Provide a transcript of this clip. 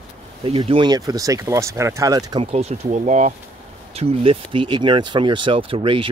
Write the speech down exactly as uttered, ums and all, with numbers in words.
That you're doing it for the sake of Allah subhanahu wa ta'ala, to come closer to Allah, to lift the ignorance from yourself, to raise your